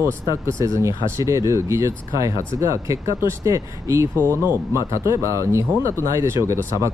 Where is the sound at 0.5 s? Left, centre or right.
Right.